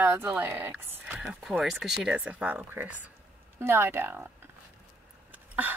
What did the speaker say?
Know the lyrics. Of course, because she doesn't follow Chris. No, I don't.